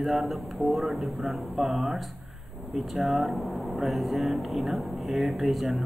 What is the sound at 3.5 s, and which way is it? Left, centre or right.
Speech, right.